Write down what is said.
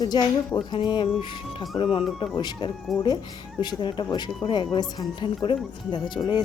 তো যাই হোক, ওখানে আমি ঠাকুরের মণ্ডপটা পরিষ্কার করে, তুলসীতলাটা পরিষ্কার করে একবারে স্নান টান করে দেখো চলে।